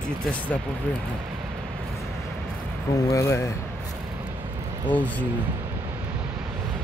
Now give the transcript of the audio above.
Aqui até se dá para ver como ela é usina.